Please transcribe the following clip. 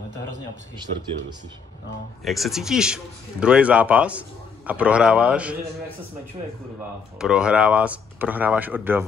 Je to hrozně o psychice. Čtvrtinu, myslíš? No. Jak se cítíš? Druhý zápas a prohráváš? Protože nevím, jak se smečuje, kurva. Prohráváš o